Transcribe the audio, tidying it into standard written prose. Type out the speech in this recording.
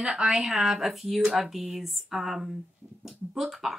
And I have a few of these book boxes.